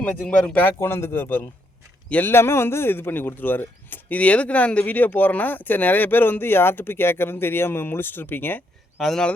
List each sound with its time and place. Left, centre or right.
0.0 s speech: left
0.8 s speech: left
4.2 s speech: left
9.0 s speech: centre